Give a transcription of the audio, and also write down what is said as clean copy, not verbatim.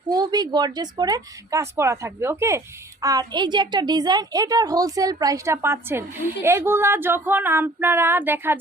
খুবই গর্জিয়াস করে কাজ করা থাকবে, ওকে। আর এই যে একটা ডিজাইন, এটার হোলসেল প্রাইসটা পাচ্ছেন। এগুলা যখন আপনারা দেখা।